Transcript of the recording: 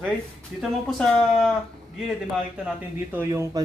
Okay, dito naman po sa gilid, makikita natin dito yung